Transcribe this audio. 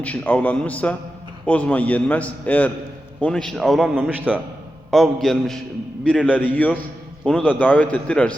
İçin avlanmışsa o zaman yenmez. Eğer onun için avlanmamış da av gelmiş, birileri yiyor, onu da davet ettilerse.